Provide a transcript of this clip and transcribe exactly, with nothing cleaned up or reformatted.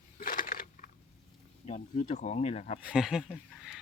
หย่อนคือเจ้าของนี่แหละครับ